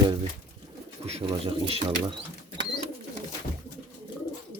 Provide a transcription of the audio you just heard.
Bir kuş olacak inşallah.